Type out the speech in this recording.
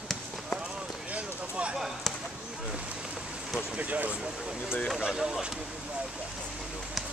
В прошлом сезоне не доиграли.